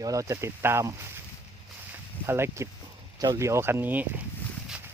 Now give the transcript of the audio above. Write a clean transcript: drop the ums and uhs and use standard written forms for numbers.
ดี๋ยวเราจะติดตาม ภารกิจเจ้าเหลียวคันนี้